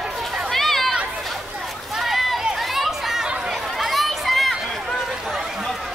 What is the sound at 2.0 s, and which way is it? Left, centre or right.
Chatter, centre.